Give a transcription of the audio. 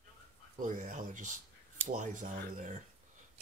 Look at that, how it just flies out of there.